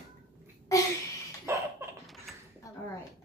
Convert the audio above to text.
All right.